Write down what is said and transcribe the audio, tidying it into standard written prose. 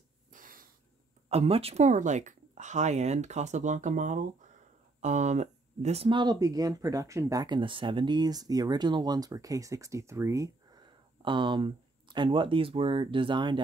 A much more like high-end Casablanca model. This model began production back in the 70s. The original ones were K63. And what these were designed